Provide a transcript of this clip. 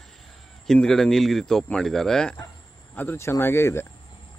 ಹಿಂದ್ಗಡೆ ನೀಲಗಿರಿ ತೋಪು ಮಾಡಿದ್ದಾರೆ, ಆದರೂ ಚೆನ್ನಾಗೇ ಇದೆ.